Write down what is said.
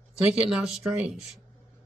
Think it not strange.